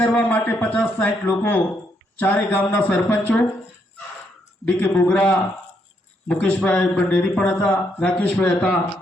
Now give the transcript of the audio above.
કરવા માટે 50-60 લોકો, ચારે ગામના સરપંચો, બીકે બોગરા, મુકેશભાઈ ભંડેરી પણ હતા, રાકેશભાઈ હતા.